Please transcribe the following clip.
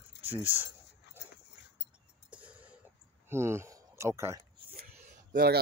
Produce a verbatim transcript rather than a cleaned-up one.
Jeez. Hmm. Okay. Then I got